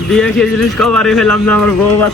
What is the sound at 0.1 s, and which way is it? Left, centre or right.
Speech, centre.